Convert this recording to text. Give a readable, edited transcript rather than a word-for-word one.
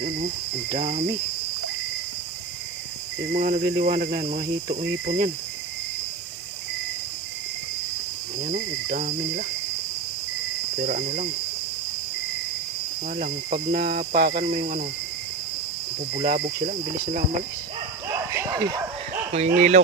Ano, ang dami. Yung mga nagliliwanag na yan, mga hito o hipon yan. Ayan o, ang dami nila. Pero ano lang. Nga lang, pag napakan mo yung ano, bubulabog sila, ang bilis nila umalis. Mangingilaw.